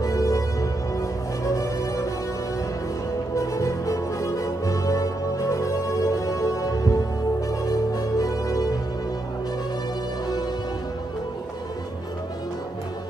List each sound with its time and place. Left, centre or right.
0.0 s music: left
3.3 s music: left